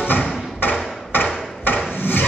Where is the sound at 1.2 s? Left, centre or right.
Left.